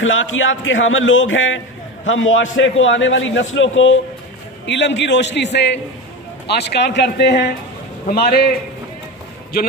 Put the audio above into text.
अखलाकियात के हामिल लोग हैं। हम मुआशरे को, आने वाली नस्लों को इल्म की रोशनी से आश्कार करते हैं। हमारे जो।